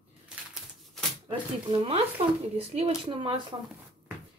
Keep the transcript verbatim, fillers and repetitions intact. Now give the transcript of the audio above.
Растительным маслом или сливочным маслом.